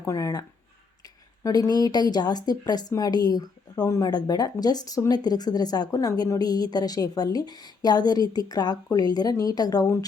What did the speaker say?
ನೋಡಿ, ನೀಟಾಗಿ ಜಾಸ್ತಿ ಪ್ರೆಸ್ ಮಾಡಿ ರೌಂಡ್ ಮಾಡೋದು ಬೇಡ, ಜಸ್ಟ್ ಸುಮ್ಮನೆ ತಿರುಗಿಸಿದ್ರೆ ಸಾಕು ನಮಗೆ. ನೋಡಿ, ಈ ಥರ ಶೇಪಲ್ಲಿ ಯಾವುದೇ ರೀತಿ ಕ್ರಾಕ್ಗಳು ಇಲ್ದಿರ ನೀಟಾಗಿ ರೌಂಡ್.